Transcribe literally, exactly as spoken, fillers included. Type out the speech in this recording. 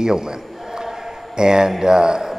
Heal them. And uh,